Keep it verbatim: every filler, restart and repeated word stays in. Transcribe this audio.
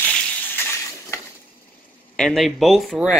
And they both wreck.